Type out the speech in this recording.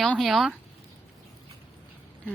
Yo.